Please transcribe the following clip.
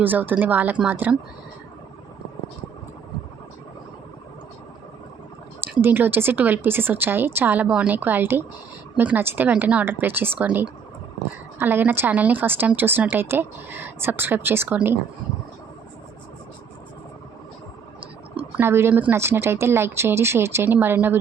Use అవుతుంది వాళ్ళకి మాత్రం. దీంట్లో వచ్చేసి 12 పీసెస్ వచ్చాయి. చాలా బాగున్నాయి క్వాలిటీ. మీకు నచ్చితే వెంటనే ఆర్డర్ ప్లేస్ చేసుకోండి. అలాగే నా ఛానల్ని ఫస్ట్ టైం చూసినట్టయితే సబ్స్క్రైబ్ చేసుకోండి. నా వీడియో మీకు నచ్చినట్టయితే లైక్ చేయండి, షేర్ చేయండి. మరెన్నో.